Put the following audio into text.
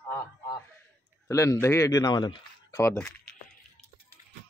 চলেন দেখি এগুলি নামালেন, খাবার দেন।